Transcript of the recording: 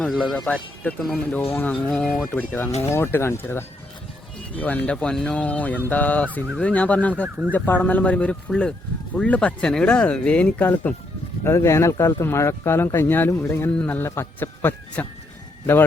ഉള്ളത്. അപ്പോൾ അറ്റത്തുനിന്നൊന്ന് ലോങ് അങ്ങോട്ട് പിടിച്ചത്, അങ്ങോട്ട് കാണിച്ചതാ. അയ്യോ എന്റെ പൊന്നോ, എന്താ സീൻ ഇത്. ഞാൻ പറഞ്ഞ കണക്ക് പുഞ്ചപ്പാടം എന്നെല്ലാം പറയുമ്പോൾ ഒരു ഫുള്ള് ഫുള്ള് പച്ചന. ഇവിടെ വേനിക്കാലത്തും അതായത് വേനൽക്കാലത്തും മഴക്കാലം കഴിഞ്ഞാലും ഇവിടെ ഇങ്ങനെ നല്ല പച്ച പച്ച. ഇവിടെ.